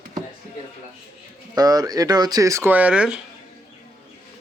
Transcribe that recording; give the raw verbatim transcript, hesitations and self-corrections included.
আর এটা হচ্ছে স্কোয়ারের।